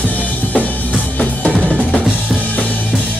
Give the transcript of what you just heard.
(no speech)